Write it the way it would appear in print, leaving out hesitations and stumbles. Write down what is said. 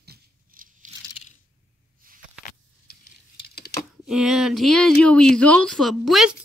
And here's your results for Brisk.